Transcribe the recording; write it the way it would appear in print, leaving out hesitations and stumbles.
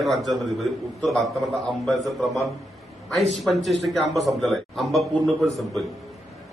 राज्यामध्ये म्हणजे उत्तर भारतामध्ये आंब्याचं प्रमाण 80-85% आंबा संपलेला आहे. आंबा पूर्णपणे संपेल.